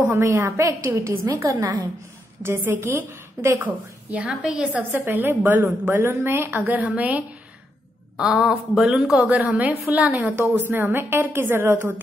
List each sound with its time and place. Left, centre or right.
0.2 s a woman's voice: right
2.4 s a woman's voice: right
3.6 s a woman's voice: right
4.9 s a woman's voice: right
6.7 s a woman's voice: right
8.5 s speech: centre
9.5 s a woman's voice: right
10.7 s a woman's voice: right